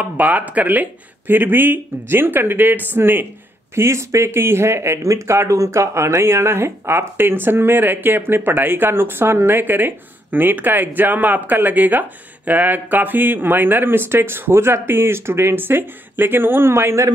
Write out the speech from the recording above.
बात कर ले। फिर भी जिन कैंडिडेट्स ने फीस पे की है, एडमिट कार्ड उनका आना ही आना है। आप टेंशन में रह के अपने पढ़ाई का नुकसान न करें। नीट का एग्जाम आपका लगेगा, काफी माइनर मिस्टेक्स हो जाती हैं स्टूडेंट से, लेकिन उन माइनर।